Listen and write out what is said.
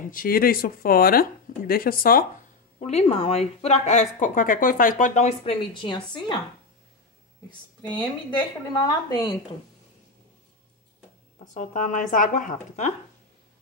Tira isso fora e deixa só o limão. Aí, por acaso, qualquer coisa faz, pode dar uma espremidinha assim, ó. Espreme e deixa o limão lá dentro. Pra soltar mais água rápido, tá?